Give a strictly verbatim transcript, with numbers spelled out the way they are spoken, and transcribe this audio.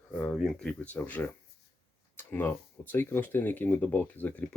Е, Він кріпиться вже на оцей кронштейн, який ми до балки закріпили.